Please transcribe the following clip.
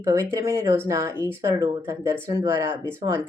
పవిత్రమైన రోజున ఈశ్వరుడు తన దర్శనం ద్వారా విశ్వం.